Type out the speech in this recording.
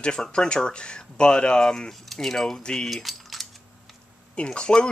Different printer, but you know, the enclosure.